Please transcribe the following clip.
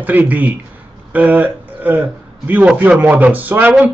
3D view of your model. So I want